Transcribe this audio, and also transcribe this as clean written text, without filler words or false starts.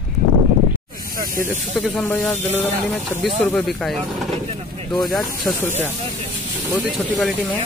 ये देख सकते हो किसान भाई, आज दलोदा मंडी में 2600 रुपये बिका है, 2600 रुपया। बहुत ही छोटी क्वालिटी में है।